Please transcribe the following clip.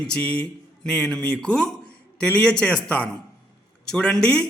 నేను మీకు తెలియచేస్తాను. చూడండి.